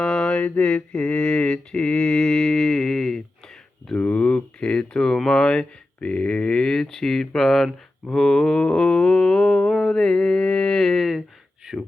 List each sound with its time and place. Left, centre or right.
0.0 s mantra: centre
0.3 s speech: left; by 3.2 s centre
3.9 s speech: left; by 7.7 s centre
8.1 s mantra: centre
10.8 s speech: centre